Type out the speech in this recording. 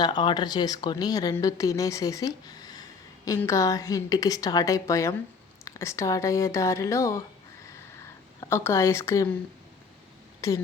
Order చేసుకొని రెండు తినేసేసి ఇంకా ఇంటికి స్టార్ట్ అయిపోయాం. స్టార్ట్ అయ్యే దారిలో ఒక ఐస్ క్రీమ్.